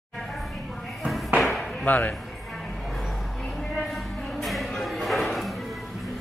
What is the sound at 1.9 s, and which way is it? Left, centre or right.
Speech, left.